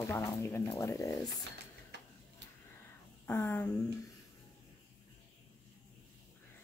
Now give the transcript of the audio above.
I don't even know what it is.